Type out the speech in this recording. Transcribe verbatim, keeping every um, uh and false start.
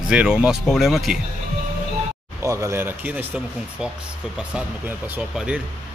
Zerou o nosso problema aqui. Ó, galera, aqui nós estamos com o Fox, foi passado, meu cunhado passou o aparelho.